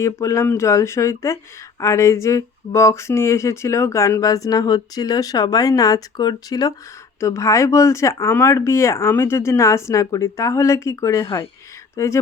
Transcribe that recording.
পড়লাম জল সইতে। আর এই যে বক্স নিয়ে এসেছিল, গান বাজনা হচ্ছিল, সবাই নাচ করছিল। তো ভাই বলছে আমার বিয়ে, আমি যদি নাচ না করি তাহলে কি করে হয়। তো এই যে।